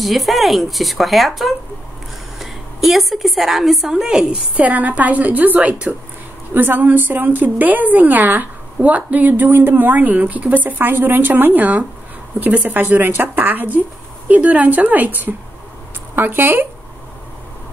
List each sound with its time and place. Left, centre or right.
0.0 s a woman's voice: centre
4.6 s a woman's voice: right